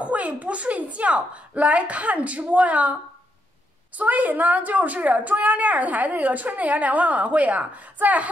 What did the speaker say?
会不睡觉来看直播呀？所以呢，就是中央电视台这个春节联欢晚会啊，在。